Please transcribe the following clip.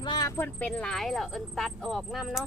ว่าเพิ่นเป็นหลายแล้วเอิ้นตัดออกนำเนาะ